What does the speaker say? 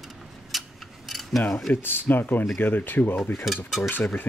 Now, it's not going together too well because, of course, everything